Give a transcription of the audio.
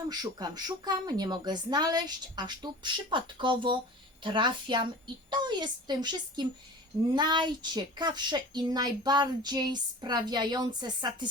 Szukam, szukam, nie mogę znaleźć, aż tu przypadkowo trafiam i to jest w tym wszystkim najciekawsze i najbardziej sprawiające satysfakcję.